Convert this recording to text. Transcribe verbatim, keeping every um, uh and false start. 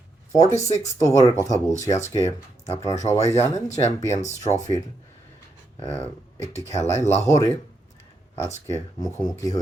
Forty six ওভারের কথা বলছি। আজকে আপনারা সবাই জানেন, চ্যাম্পিয়ন্স ট্রফির একটি খেলায় লাহোরে আজকে মুখোমুখি।